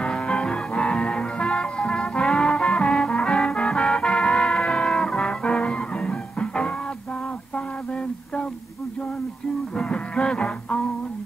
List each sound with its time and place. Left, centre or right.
0.0 s music: left
9.8 s music: centre